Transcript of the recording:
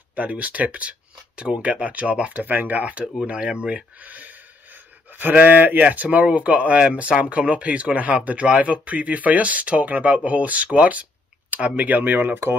that he was tipped to go and get that job after Wenger, after Unai Emery. But yeah, tomorrow we've got Sam coming up. He's going to have the driver preview for us, talking about the whole squad. And Miguel Almiron, of course.